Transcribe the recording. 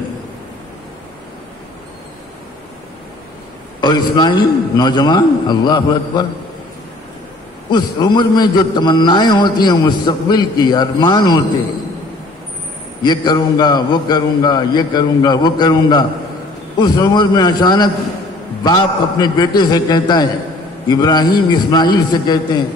और इस्माइल नौजवान, अल्लाह अकबर, उस उम्र में जो तमन्नाएं होती हैं मुस्तकबिल की, अरमान होते हैं, ये करूंगा वो करूंगा, ये करूंगा वो करूंगा। उस उम्र में अचानक बाप अपने बेटे से कहता है, इब्राहिम इस्माइल से कहते हैं।